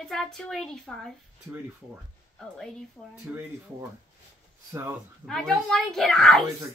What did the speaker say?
It's at 285. 284. Oh, 84. 284. So I don't want to get ice.